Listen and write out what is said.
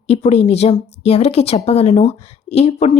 ఇప్పుడు ఈ నిజం ఎవరికి చెప్పగలను? ఇప్పుడు?